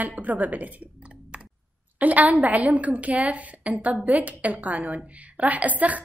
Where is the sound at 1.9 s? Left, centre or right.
Right.